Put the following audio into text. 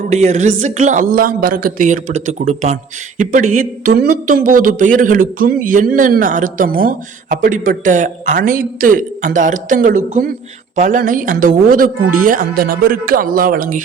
அவருடைய ரிசுக்கில் அல்லாஹ் பரக்கத்தை ஏற்படுத்தி கொடுப்பான். இப்படி 99 பெயர்களுக்கும் என்னென்ன அர்த்தமோ அப்படிப்பட்ட அனைத்து அந்த அர்த்தங்களுக்கும் பலனை அந்த ஓதக்கூடிய அந்த நபருக்கு அல்லாஹ் வழங்கி.